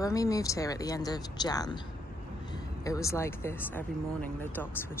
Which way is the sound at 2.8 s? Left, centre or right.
Centre.